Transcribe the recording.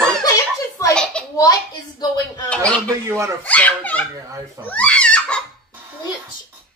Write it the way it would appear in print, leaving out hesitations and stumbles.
Blanche is like, what is going on? I don't think you want to fart on your iPhone. Blanche.